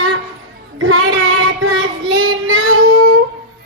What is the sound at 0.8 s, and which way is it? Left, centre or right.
Child singing, right.